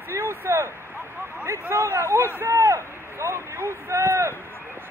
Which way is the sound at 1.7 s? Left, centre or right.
Right.